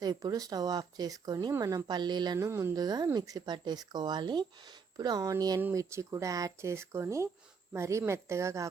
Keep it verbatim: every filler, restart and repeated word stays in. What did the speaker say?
So ఇప్పుడు stove off చేసుకొని మనం పల్లీలను ముందుగా మిక్సీ పట్టేసుకోవాలి. ఇప్పుడు ఆనియన్, మిర్చి కూడా యాడ్ చేసుకొని మరీ మెత్తగా కాకుండా.